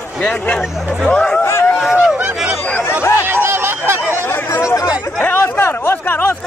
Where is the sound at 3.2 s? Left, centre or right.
Right.